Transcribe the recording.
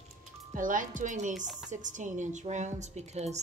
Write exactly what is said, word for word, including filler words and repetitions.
I like doing these sixteen inch rounds because